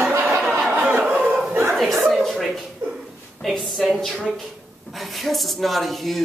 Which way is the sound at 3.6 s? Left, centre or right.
Centre.